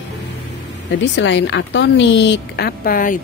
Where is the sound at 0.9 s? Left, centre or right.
Left.